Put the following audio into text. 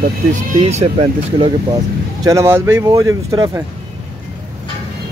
32, 30 से 35 किलो के पास। चल नवाज भाई, वो जो उस तरफ है।